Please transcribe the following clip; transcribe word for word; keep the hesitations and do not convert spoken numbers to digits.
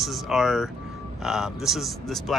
This is our, um, this is this black.